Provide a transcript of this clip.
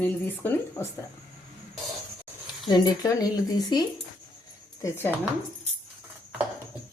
నీళ్ళు తీసుకొని వస్తాను. రెండిట్లో నీళ్లు తీసి తెచ్చాను.